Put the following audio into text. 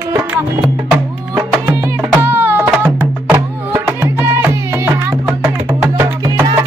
टूटी तो टूट गई।